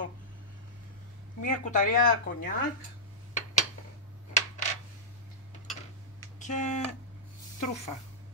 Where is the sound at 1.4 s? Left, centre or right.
Left.